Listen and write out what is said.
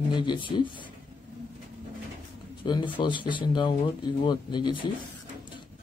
Negative. So any force facing downward is what? Negative.